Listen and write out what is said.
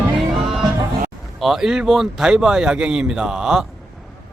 일본 다이바 야경입니다.